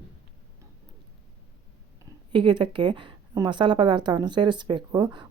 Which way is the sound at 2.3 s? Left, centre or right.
Centre.